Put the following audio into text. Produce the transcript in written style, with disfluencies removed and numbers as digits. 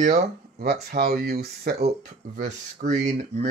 Here, that's how you set up the screen